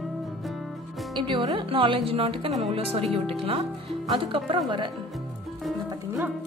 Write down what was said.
இப்படி ஒரு 4-5 நாட்டுக்கு நம்ம உள்ளே சொருகி விட்டுக்கலாம். அதுக்கப்புறம் வர இந்த பார்த்தீங்களா,